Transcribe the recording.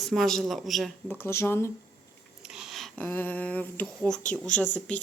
Смажила вже баклажани. В духовці вже запік.